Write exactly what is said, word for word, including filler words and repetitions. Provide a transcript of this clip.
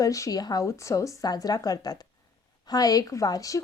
वर्षी हा उत्सव साजरा करतात. हा एक वार्षिक.